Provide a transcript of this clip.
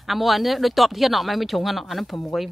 អាមួយអានេះដូចតបធានណម៉ែមួយជ្រុងហ្នឹងអាហ្នឹង6។